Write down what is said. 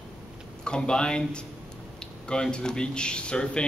Combined going to the beach, surfing.